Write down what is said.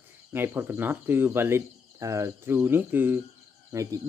ថ្ងៃផុតកំណត់គឺ valid through នេះគឺថ្ងៃទី